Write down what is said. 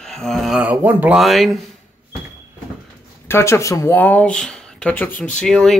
One blind, touch up some walls, touch up some ceiling.